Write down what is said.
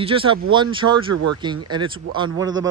You just have one charger working and it's on one of the